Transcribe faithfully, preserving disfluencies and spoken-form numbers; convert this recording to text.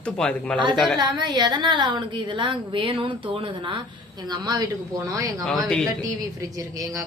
கத்துப்பான் இதுக்கு மேல. அதுக்காக அதுவும் இல்லாம எதனால அவனுக்கு இதெல்லாம் வேணும்னு தோணுதுன்னா, எங்க அம்மா வீட்டுக்கு போனோம், எங்க அம்மா வீட்டுல டிவி ஃப்ரிட்ஜ் இருக்கு. எங்க.